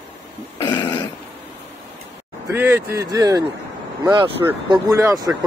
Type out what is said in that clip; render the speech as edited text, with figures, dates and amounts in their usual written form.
Третий день наших погуляшек.